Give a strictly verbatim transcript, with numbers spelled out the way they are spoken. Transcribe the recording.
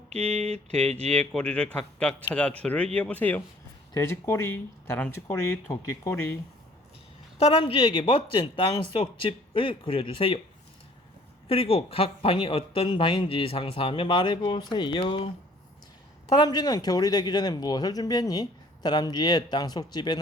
토끼, 돼지의 꼬리를 각각 찾아 줄을 이어보세요. 돼지 꼬리, 다람쥐 꼬리, 토끼 꼬리. 다람쥐에게 멋진 땅속 집을 그려주세요. 그리고 각 방이 어떤 방인지 상상하며 말해보세요. 다람쥐는 겨울이 되기 전에 무엇을 준비했니? 다람쥐의 땅속 집에는